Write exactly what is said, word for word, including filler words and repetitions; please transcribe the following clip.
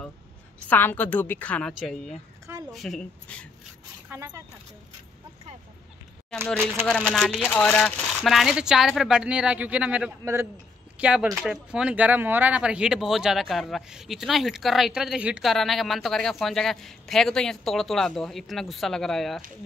शाम को धूप भी खाना चाहिए। खा लो। खाना क्या खाते हो? मत खाया करो। हम लोग रील्स वगैरह बना लिए और बनाने तो चाह रहे पर बढ़ नहीं रहा, क्योंकि ना मेरे मतलब क्या बोलते हैं फ़ोन गर्म हो रहा है ना, पर हीट बहुत ज़्यादा कर रहा है, इतना हीट कर रहा है, इतना ज़्यादा हीट कर रहा है ना कि मन तो करेगा फ़ोन जगह फेंक दो, यहाँ से तोड़ तोड़ा दो, इतना गुस्सा लग रहा है यार।